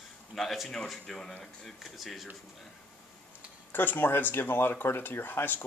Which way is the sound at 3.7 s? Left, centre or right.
Left.